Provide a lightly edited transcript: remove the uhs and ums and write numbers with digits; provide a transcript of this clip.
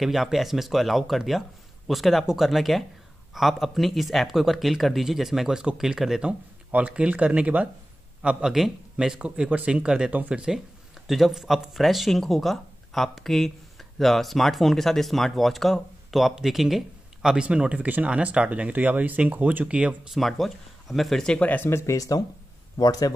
यहाँ पे SMS को अलाउ कर दिया। उसके बाद आपको करना क्या है, आप अपनी इस ऐप को एक बार किल कर दीजिए। जैसे मैं एक बार इसको किल कर देता हूँ और किल करने के बाद अब अगेन मैं इसको एक बार सिंक कर देता हूँ फिर से। तो जब अब फ्रेश सिंक होगा आपके स्मार्टफोन के साथ इस स्मार्ट वॉच का, तो आप देखेंगे अब इसमें नोटिफिकेशन आना स्टार्ट हो जाएंगे। तो यहाँ पर सिंक हो चुकी है स्मार्ट वॉच। अब मैं फिर से एक बार SMS भेजता हूँ व्हाट्सएप।